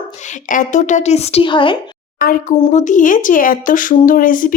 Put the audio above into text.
এতটা টেস্টি হয়। আর কুমড়ো দিয়ে যে এত সুন্দর রেসিপি।